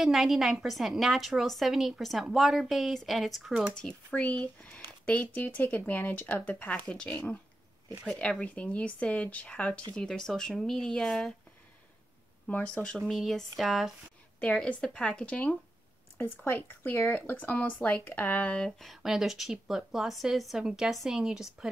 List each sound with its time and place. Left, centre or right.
0.0 s a woman's voice: centre
4.1 s a woman's voice: left
12.4 s a woman's voice: centre
13.1 s a woman's voice: centre
14.4 s a woman's voice: centre
18.8 s a woman's voice: centre